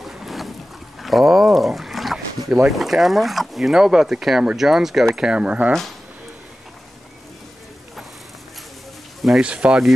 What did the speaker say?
Oh, you like the camera? You know about the camera. John's got a camera, huh? Nice foggy